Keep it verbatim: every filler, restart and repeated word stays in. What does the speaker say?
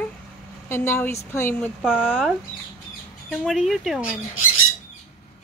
And now he's playing with Bob. And what are you doing?